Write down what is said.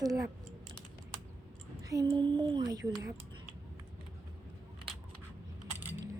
สลับ ให้มั่วๆอยู่นะครับ